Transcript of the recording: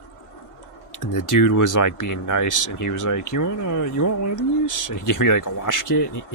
And the dude was like being nice, and he was like, you want one of these? And he gave me like a wash kit. And